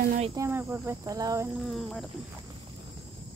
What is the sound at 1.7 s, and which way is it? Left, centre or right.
Speech, centre.